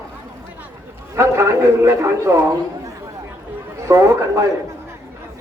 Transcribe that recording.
ทั้งฐานหนึ่งและฐานสอง โสกันไว้